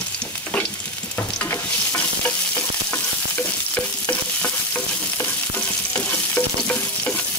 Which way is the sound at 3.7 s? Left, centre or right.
Centre.